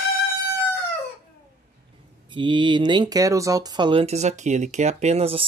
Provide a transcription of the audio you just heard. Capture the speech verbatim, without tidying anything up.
E nem quer os alto-falantes aqui, ele quer apenas a